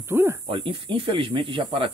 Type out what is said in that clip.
Olha, infelizmente Japaratinga.